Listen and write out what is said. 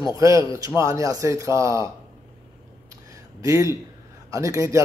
מוכר, תשמע, אני אעשה איתך דיל, אני קניתי.